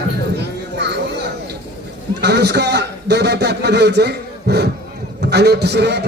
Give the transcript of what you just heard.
अनुष्का देवदाते आतमध्ये यायचे आणि सर्व.